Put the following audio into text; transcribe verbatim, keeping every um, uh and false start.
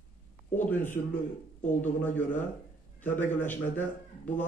Od ünsürlü olduğuna görə təbəqələşmədə bunlar.